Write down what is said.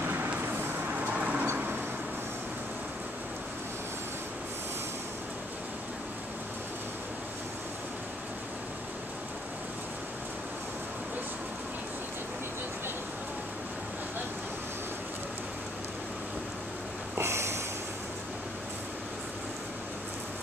Which he just finished. I love it.